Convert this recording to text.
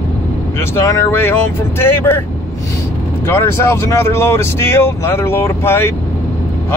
Just on our way home from Taber. Got ourselves another load of steel, another load of pipe.